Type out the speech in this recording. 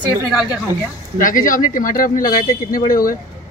सेब निकाल के खाऊं क्या? राकेश जी, आपने टमाटर अपने लगाए थे, कितने बड़े हो गए?